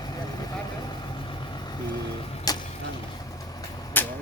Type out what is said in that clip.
คือ นั่ง